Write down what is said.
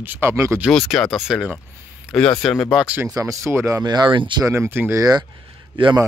have my little juice cart I sell, you know. I just sell my box drinks and my soda and my orange and them thing there, yeah? Yeah, man.